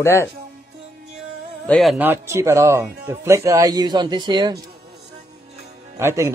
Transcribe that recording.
That they are not cheap at all. The flake that I use on this here, I think.